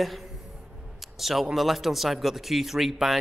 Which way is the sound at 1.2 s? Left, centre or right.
Centre.